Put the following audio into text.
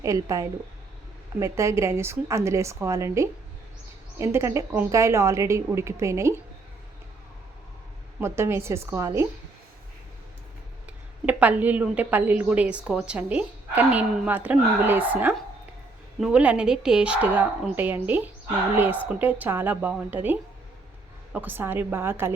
ఎల్లిపాయలు మెత్తగా గ్రైండ్ చేసుకుని అందులో వేసుకోవాలండి. ఎందుకంటే వంకాయలు ఆల్రెడీ ఉడికిపోయినాయి, మొత్తం వేసేసుకోవాలి. అంటే పల్లీలు ఉంటే పల్లీలు కూడా వేసుకోవచ్చండి, కానీ నేను మాత్రం నువ్వులు వేసిన. నువ్వులు అనేది టేస్ట్గా ఉంటాయండి, నువ్వులు వేసుకుంటే చాలా బాగుంటుంది. ఒకసారి బాగా.